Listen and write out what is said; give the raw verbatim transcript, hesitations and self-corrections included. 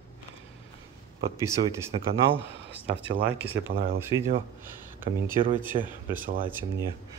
Подписывайтесь на канал, ставьте лайк, если понравилось видео, комментируйте, присылайте мне.